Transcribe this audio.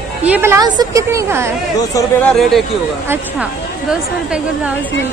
ये ब्लाउज सब कितने का है? 200 रुपये का रेट एक ही होगा। अच्छा, 200 रुपये का ब्लाउज मिल।